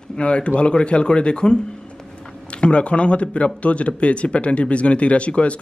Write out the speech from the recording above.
একটু ভালো করে খেয়াল করে দেখুন, আমরা খ নং হতে প্রাপ্ত যেটা পেয়েছি প্যাটার্নটির বীজগণিতিক রাশি ক।